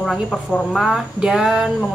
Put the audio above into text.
Mengurangi performa dan